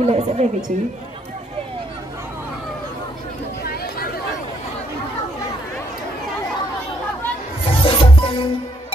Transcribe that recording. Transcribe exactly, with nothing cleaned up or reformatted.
Lễ sẽ về vị trí.